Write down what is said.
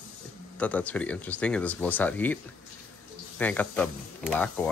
Thought that's pretty interesting. It just blows out heat. I think I got the black one.